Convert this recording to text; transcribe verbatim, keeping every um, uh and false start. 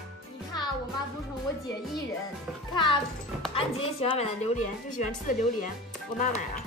你看，我妈做成我姐一人。看，俺姐姐喜欢买的榴莲，就喜欢吃的榴莲，我妈买了。